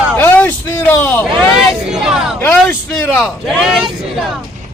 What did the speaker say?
Jai Sriram, Jai Sriram.